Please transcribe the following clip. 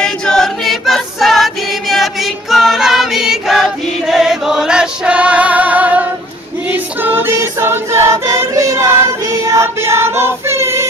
Giorni passati, mia piccola amica, ti devo lasciare. Gli studi son già terminati, abbiamo finito.